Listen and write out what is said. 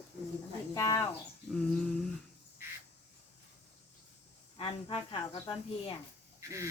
วันที่ 9 อันผ้าขาวก็ตอนเที่ยง